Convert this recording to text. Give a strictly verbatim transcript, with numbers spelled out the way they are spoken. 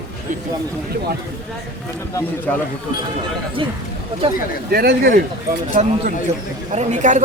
ఇది చాలా ఫోటోలు. జయరాజ్ గారు. అరే నీ కారు.